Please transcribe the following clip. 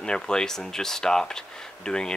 In their place and just stopped doing